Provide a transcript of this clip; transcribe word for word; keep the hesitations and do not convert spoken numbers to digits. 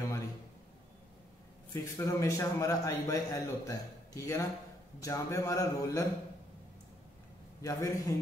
हमारी। फिक्स पे तो हमेशा हमारा आई बाई एल होता है, ठीक है ना। जहाँ पे हमारा रोलर या फिर।